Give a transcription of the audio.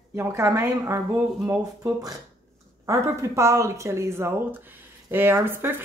Ils ont quand même un beau mauve pourpre, un peu plus pâle que les autres. Un petit peu.